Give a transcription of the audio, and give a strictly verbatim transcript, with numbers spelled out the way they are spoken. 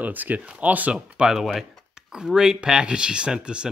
Let's get, also, by the way, great package he sent this in.